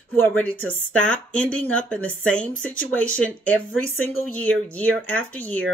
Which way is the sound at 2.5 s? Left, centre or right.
Left.